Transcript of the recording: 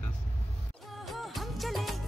हम चले।